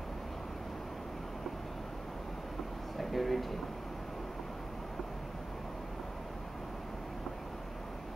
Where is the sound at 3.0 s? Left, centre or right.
Centre.